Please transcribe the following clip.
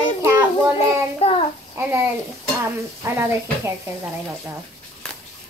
Catwoman, and then another two characters that I don't know.